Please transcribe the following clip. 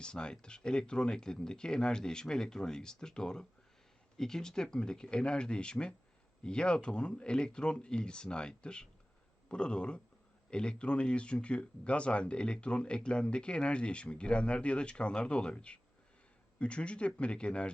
İlgisine aittir. Elektron eklediğindeki enerji değişimi elektron ilgisidir. Doğru. İkinci tepkimedeki enerji değişimi Y atomunun elektron ilgisine aittir. Bu da doğru. Elektron ilgisi çünkü gaz halinde elektron eklendiğindeki enerji değişimi girenlerde ya da çıkanlarda olabilir. Üçüncü tepkimedeki enerji